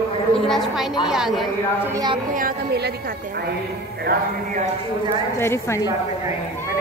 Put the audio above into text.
लेकिन आज फाइनली आ गए। चलिए आपको यहाँ का मेला दिखाते हैं। Very funny.